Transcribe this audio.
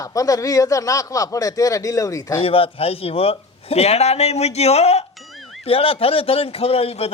15-20 હજાર નાખવા પડે ત્યારે ડિલિવરી થાય. એ વાત હાચી હો. પેડા નહીં મૂકી હો. પેડા થરે થરે ખવડાવી બધા.